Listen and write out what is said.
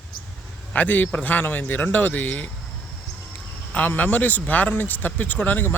అది ప్రధానమైంది. రెండవది, ఆ మెమరీస్ భారం నుంచి తప్పించుకోవడానికి.